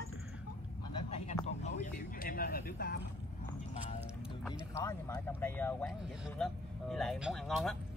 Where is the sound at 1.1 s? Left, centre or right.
Left.